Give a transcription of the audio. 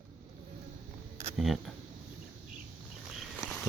นี่ฮะ